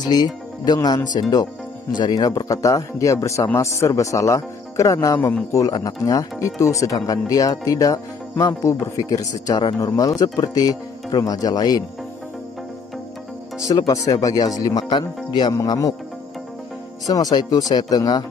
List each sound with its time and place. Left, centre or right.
0.0 s speech: left
0.8 s speech: left
1.3 s speech: left
8.6 s speech: left
13.6 s speech: left
15.5 s speech: left
17.0 s speech: left